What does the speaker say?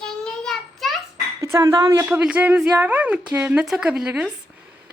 Ne yapacağız? Bir tane daha yapabileceğimiz yer var mı ki? Ne takabiliriz?